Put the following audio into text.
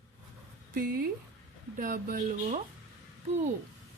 P double O, poo.